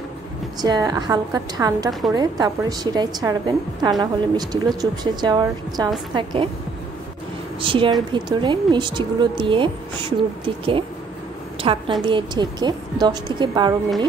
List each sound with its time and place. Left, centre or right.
0.6 s a woman's voice: centre
1.9 s a woman's voice: centre
2.1 s a woman's voice: centre
7.6 s speech: right